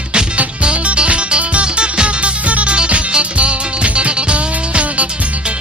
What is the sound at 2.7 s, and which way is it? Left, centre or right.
Music, right.